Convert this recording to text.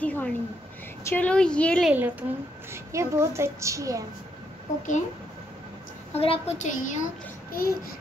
दिखानी। चलो ये ले लो तुम, ये बहुत अच्छी है। ओके, अगर आपको चाहिए हो तो।